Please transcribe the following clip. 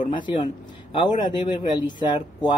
Información, ahora debe realizar